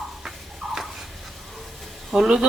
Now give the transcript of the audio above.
হলুদ।